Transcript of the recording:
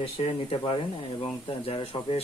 এসে নিতে পারেন এবং যারা শপে।